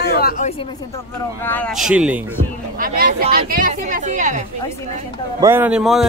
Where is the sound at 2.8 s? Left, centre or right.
Right.